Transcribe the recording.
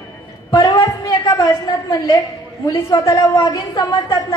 परवाच मी एका भाषणात म्हणले, मुली स्वतःला वाघीण समजतात ना.